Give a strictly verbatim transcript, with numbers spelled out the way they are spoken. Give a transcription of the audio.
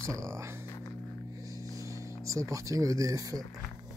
Ça, ça appartient à E D F.